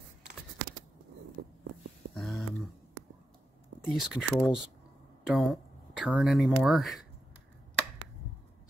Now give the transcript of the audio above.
These controls don't turn anymore.